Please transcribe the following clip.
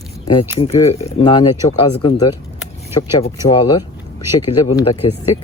Çünkü nane çok azgındır. Çok çabuk çoğalır. Bu şekilde bunu da kestik.